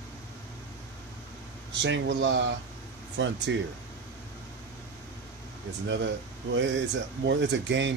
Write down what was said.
Shangri-La Frontier. It's another. Well, it's a game.